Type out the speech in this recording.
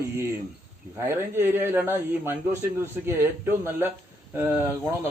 ഈ ഹൈറേഞ്ച് ഏരിയയിലാണ് ഈ മംഗോസ്റ്റിൻ കൃഷിക്ക് ഏറ്റവും നല്ല ഗുണമെന്ന്.